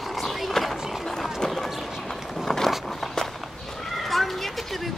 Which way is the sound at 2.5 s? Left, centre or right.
Centre.